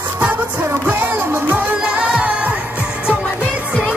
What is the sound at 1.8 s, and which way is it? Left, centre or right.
Music, right.